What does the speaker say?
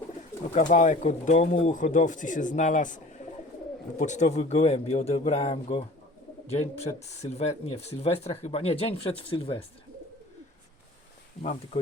No kawałek od domu hodowcy się znalazł pocztowych gołębi. Odebrałem go dzień przed Sylwestrem, nie, w Sylwestra chyba, nie, dzień przed Sylwestrem. Mam tylko